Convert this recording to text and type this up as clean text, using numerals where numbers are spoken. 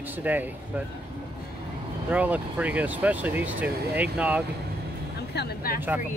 Today, but they're all looking pretty good, especially these two, the eggnog. I'm coming back for you.